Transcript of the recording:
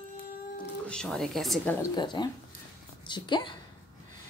देखो शौर्य कैसे कलर कर रहे हैं, ठीक है।